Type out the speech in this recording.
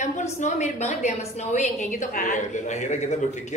Ya ampun, Snow mirip banget dia sama Snowy yang kayak gitu kan. Iya, dan akhirnya kita berpikir.